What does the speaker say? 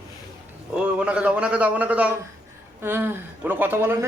ও ওনাকে দাও, ওনাকে দাও, ওনাকে দাও। কোনো কথা বলেন।